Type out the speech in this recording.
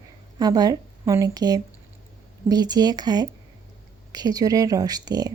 আবার অনেকে ভিজিয়ে খায় খেজুরের রস দিয়ে।